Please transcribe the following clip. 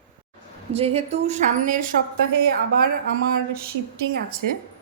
যেহেতু সামনের সপ্তাহে আবার আমার শিফটিং আছে।